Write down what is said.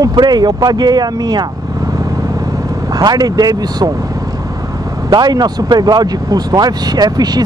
Comprei, eu paguei a minha Harley Davidson Dyna Super Glide Custom FXR.